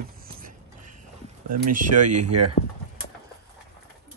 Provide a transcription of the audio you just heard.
Let me show you here.